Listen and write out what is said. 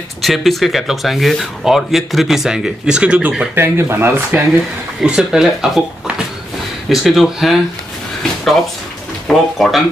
6 piece के catalogues आएंगे और ये 3 पीस आएंगे। इसके जो दुपट्टे आएंगे बनारस के आएंगे। उससे पहले आपको इसके जो हैं टॉप्स वो कॉटन।